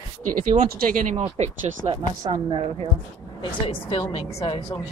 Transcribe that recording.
If you want to take any more pictures, let my son know. He'll. It's filming, so as long as